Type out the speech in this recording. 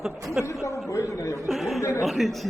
멋있다고 보여주네. 역시 좋은 데는. 아니.